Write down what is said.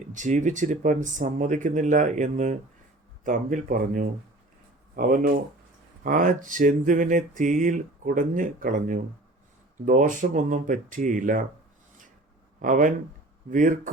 ജീവിച്ചിരിപ്പാൻ സമ്മതിക്കുന്നില്ല എന്ന് തമ്മിൽ പറഞ്ഞു. അവനോ ആ ജന്തുവിനെ തീയിൽ കുടഞ്ഞു കളഞ്ഞു. ദോഷമൊന്നും പറ്റിയില്ല. അവൻ വീർക്കു.